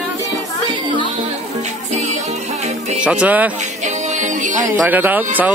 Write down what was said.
小子，来个招。